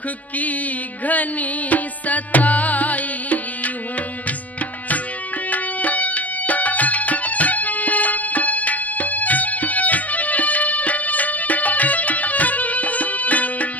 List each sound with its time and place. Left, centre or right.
1.0 s music: left
5.5 s music: left